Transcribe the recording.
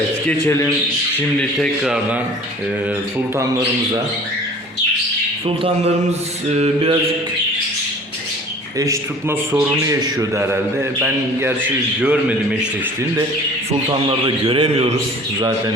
Evet, geçelim şimdi tekrardan sultanlarımıza. Sultanlarımız birazcık eş tutma sorunu yaşıyordu herhalde. Ben gerçi görmedim eşleştiğini de, sultanları da göremiyoruz zaten.